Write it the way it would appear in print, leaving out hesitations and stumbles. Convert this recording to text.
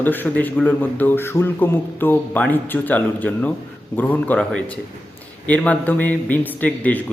সদস্য দেশগুলোর মধ্যে শুল্কমুক্ত বাণিজ্য চালুর জন্য গ্রহণ করা হয়েছে। এর মাধ্যমে বিমস্টেক দেশগুলো।